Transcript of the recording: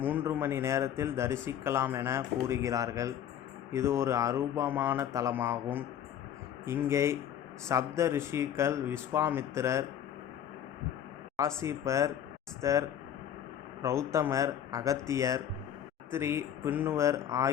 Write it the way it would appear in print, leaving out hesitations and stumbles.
3 மணி நேரத்தில் தரிசிக்கலாம் என கூறுகிறார்கள். இது ஒரு அரூபமான தலமாகும். இங்கே சப்த ரிஷிகள் விஸ்வாமித்திரர், காசிபர், கௌதமர், அகத்தியர், அத்ரி, பின்னுவர்.